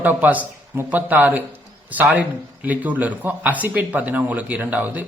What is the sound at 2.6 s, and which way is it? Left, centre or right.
Speech, right.